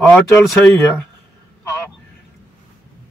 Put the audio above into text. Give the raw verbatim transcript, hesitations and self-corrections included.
आ चल सही है। हाँ।